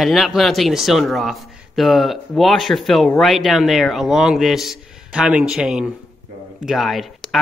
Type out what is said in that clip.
I did not plan on taking the cylinder off. The washer fell right down there along this timing chain guide.